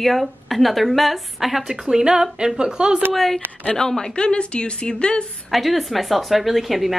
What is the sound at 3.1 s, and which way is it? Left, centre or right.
Speech, centre.